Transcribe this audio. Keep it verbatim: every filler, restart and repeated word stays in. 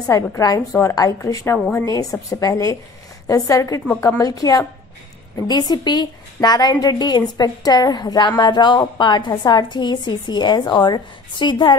Cyber crimes और आई कृष्णा मोहन ने सबसे पहले सर्किट मुकम्मल किया। D C P Narayan Reddy, inspector Ramarao Parthasarathy C C S और श्रीधर।